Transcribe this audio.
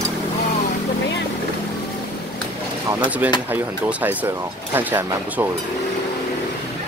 哦，怎么样？好，那这边还有很多菜色哦，看起来蛮不错的。